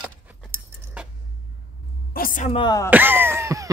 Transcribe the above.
Oh, sag mal.